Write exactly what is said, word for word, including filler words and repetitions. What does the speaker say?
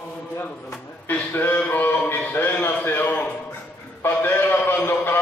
Πιστεύω εις ένα Θεόν, Πατέρα Παντοκράτορα.